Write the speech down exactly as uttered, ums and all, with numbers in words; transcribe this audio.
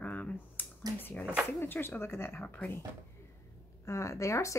Um, let me see, are these signatures? Oh, look at that, how pretty. Uh, they are signatures.